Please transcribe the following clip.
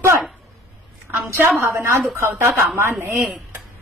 पण आमच्या भावना दुखावता कामा नयेत.